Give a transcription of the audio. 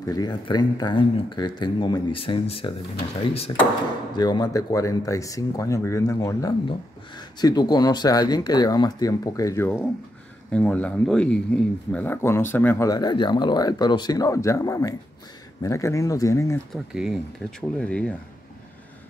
Tenía 30 años que tengo mi licencia de bienes raíces. Llevo más de 45 años viviendo en Orlando. Si tú conoces a alguien que lleva más tiempo que yo en Orlando y, ¿verdad?, conoce mejor la área, llámalo a él. Pero si no, llámame. Mira qué lindo tienen esto aquí. Qué chulería.